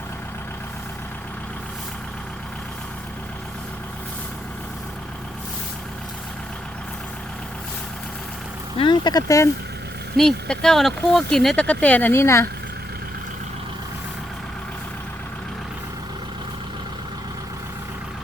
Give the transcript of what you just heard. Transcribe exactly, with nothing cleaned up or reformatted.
อ่าตะกะแตน นี่ตะเก้านะคั่วกินในตะกะแตนอันนี้นะ